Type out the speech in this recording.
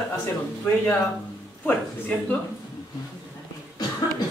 Hacia Lontué ya fuerte, ¿cierto?